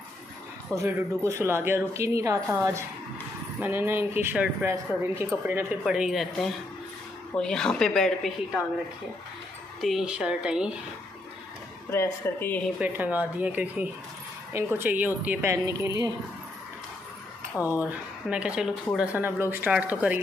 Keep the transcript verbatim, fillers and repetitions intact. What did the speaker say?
और फिर डुड्डू को सुला दिया, रुक ही नहीं रहा था आज। मैंने ना इनकी शर्ट प्रेस कर दी, इनके कपड़े ना फिर पड़े ही रहते हैं। और यहाँ पे बेड पे ही टांग रखी है, तीन शर्ट आई प्रेस करके यहीं पे टंगा दी है, क्योंकि इनको चाहिए होती है पहनने के लिए। और मैं क्या चलो थोड़ा सा ना ब्लॉग स्टार्ट तो कर ही।